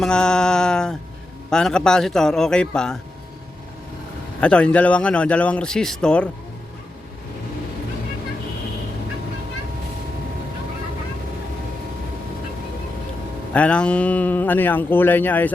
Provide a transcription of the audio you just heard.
Mga paano capacitor, okay pa. Ito, yung dalawang ano, dalawang resistor. Ayan ang ano yan, ang kulay niya ay.